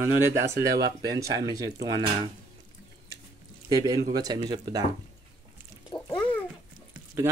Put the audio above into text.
Anore da·sale wak be·en cha·e mesokatongana. De be·enkoba cha·e mesokboda.